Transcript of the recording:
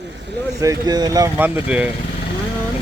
செஞ்சதெல்லாம் வந்துட்டு.